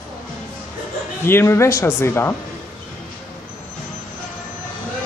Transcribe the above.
25 Haziran.